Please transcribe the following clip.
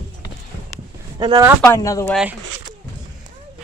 And then I'll find another way.